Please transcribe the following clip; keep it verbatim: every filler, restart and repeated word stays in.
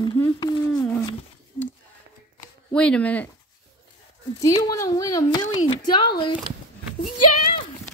Wait a minute. Do you want to win a million dollars? Yeah!